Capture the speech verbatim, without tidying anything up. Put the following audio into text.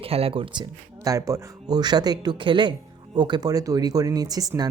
খেলা করছে। তারপর ওর সাথে একটু খেলে ওকে পরে তৈরি করে নিচ্ছি স্নান।